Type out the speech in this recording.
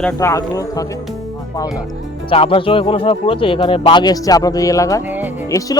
একটা আগ্রহ থাকে পাওনা। আচ্ছা, আপনার চোখে কোনো সময় পড়েছে এখানে বাঘ এসছে আপনাদের এই এলাকায়? এসেছিল?